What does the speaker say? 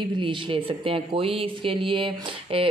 भी लीच ले सकते हैं। कोई इसके लिए।